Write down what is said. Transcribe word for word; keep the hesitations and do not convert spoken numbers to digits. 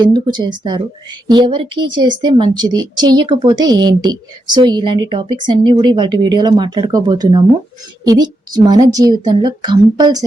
ఎందుకు చేస్తారు, ఎవరికి చేస్తే మంచిది, చెయ్యకపోతే ఏంటి? సో ఇలాంటి టాపిక్స్ అన్నీ కూడా ఇవాళ వీడియోలో మాట్లాడుకోబోతున్నాము. ఇది మన జీవితంలో కంపల్సరీ.